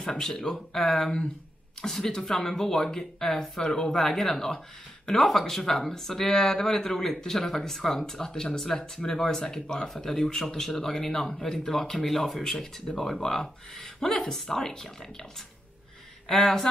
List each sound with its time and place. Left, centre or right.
0.1 s speech: centre